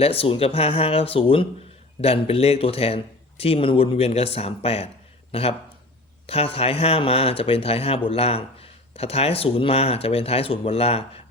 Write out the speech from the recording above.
และ 0 กับ 5 5 กับ 0 ดันเป็นเลขตัวแทนที่มันวนเวียนกัน 38 นะครับ ถ้าท้าย 5 มาจะเป็นท้าย 5 บนล่าง ถ้าท้าย 0 มาจะเป็นท้าย 0 บนล่าง